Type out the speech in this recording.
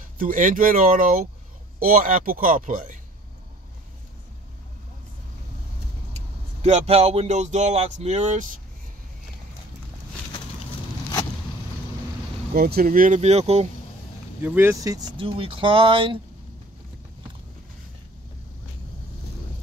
Through Android Auto or Apple CarPlay. Do have power windows, door locks, mirrors. Going to the rear of the vehicle. Your rear seats do recline.